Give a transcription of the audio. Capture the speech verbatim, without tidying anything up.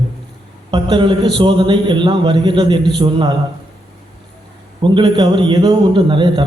பக்தர்களுக்கு சோதனை எல்லாம் வருகின்றது என்று சொன்னால் உங்களுக்கு அவர் ஏதோ ஒன்று நிறைய தர.